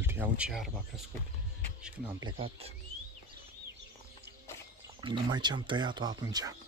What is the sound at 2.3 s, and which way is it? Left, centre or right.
Speech, centre.